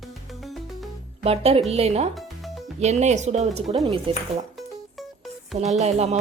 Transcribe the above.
Butter இல்லைன்னா எண்ணெயை சுட வச்சு கூட நீங்கள் சேர்த்துக்கலாம். இது நல்லா எல்லா.